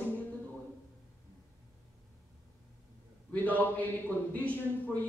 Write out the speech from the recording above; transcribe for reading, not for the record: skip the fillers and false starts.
You to do it. Without any condition for you.